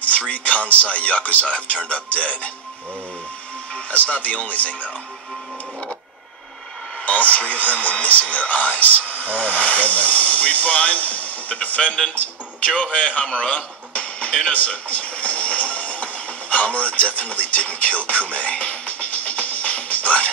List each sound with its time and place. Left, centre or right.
0.3 s speech: left
3.7 s speech: left
7.1 s speech: left
13.2 s a sound: left
14.5 s music: left